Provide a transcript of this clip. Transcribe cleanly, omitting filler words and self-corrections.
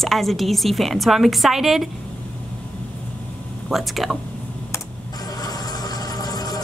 As a DC fan. So I'm excited. Let's go.